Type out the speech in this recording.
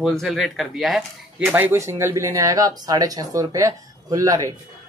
Wholesale rate कर दिया है। ये भाई कोई सिंगल भी लेने आएगा आप 650 रुपये खुला रेट।